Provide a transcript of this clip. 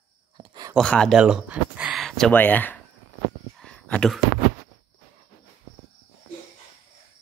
Oh, ada loh. Coba ya. Aduh.